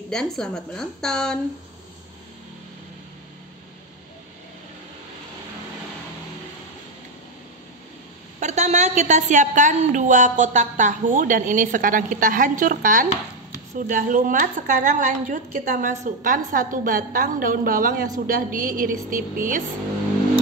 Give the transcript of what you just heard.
Dan selamat menonton. Pertama kita siapkan 2 kotak tahu dan ini sekarang kita hancurkan. Sudah lumat, sekarang lanjut kita masukkan 1 batang daun bawang yang sudah diiris tipis.